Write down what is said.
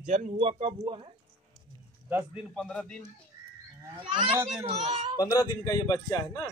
जन्म हुआ कब हुआ है? 10 दिन, 15 दिन? 15 दिन हुआ। 15 दिन का ये बच्चा है ना।